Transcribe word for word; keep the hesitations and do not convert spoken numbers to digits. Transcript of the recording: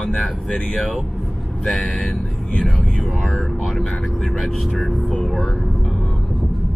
On that video, then you know you are automatically registered for um,